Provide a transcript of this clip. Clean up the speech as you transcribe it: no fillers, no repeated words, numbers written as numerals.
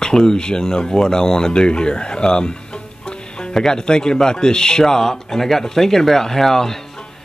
Conclusion of what I want to do here. I got to thinking about this shop, and I got to thinking about how